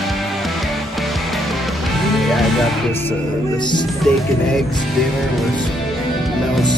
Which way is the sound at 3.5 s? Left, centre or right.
Centre.